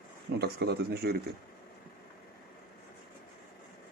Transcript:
Ну, так сказати, знежирити.